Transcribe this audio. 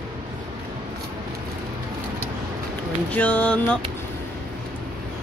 Buongiorno.